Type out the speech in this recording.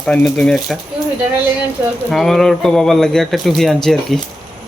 তাই না তুমি একটা আমার অর্ক বাবার লাগে একটা টুপি আনছি আর কি।